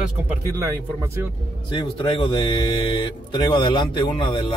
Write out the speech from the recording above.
Compartir la información. Sí, pues traigo adelante una de